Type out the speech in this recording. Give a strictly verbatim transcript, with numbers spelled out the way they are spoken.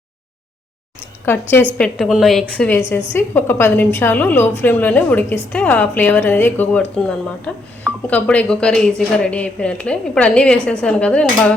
Cut చేసి పెట్టుకున్న eggs వేసేసి ఒక పది నిమిషాలు లో ఫ్లేమ్లోనే ఉడికిస్తే ఆ ఫ్లేవర్ అనేది ఎక్కువ పడుతుంది అనమాట. ఇంకా అప్పుడు ఎగ్ కర్రీ ఈజీగా రెడీ అయిపోయినట్లే. ఇప్పుడు అన్నీ వేసేసాను కదా, నేను బాగా.